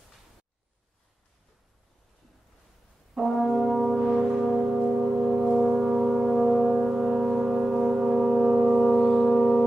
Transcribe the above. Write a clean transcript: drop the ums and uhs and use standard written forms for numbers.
(no speech)